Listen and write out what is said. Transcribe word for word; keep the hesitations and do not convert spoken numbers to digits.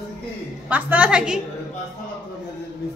পাঁচতলা থাকি।